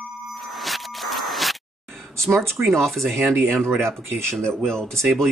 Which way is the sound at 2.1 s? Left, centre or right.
Right.